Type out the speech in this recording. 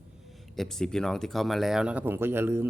FC พี่น้องที่เข้ามาแล้วนะครับผมก็อย่าลืม